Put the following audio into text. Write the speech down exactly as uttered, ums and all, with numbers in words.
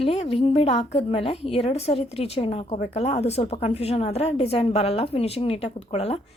ಇಲ್ಲಿ ring bead ಹಾಕಿದ್ಮೇಲೆ ಎರಡು ಸರಿ ತ್ರೀ ಚೈನ್ ಹಾಕೋಬೇಕಲ್ಲ, ಅದು ಸ್ವಲ್ಪ ಕನ್ಫ್ಯೂಷನ್ ಆದರೆ ಡಿಸೈನ್ ಬರಲ್ಲ, ಫಿನಿಶಿಂಗ್ ನೀಟಾಗಿ ಕುತ್ಕೊಳ್ಳಲ್ಲ.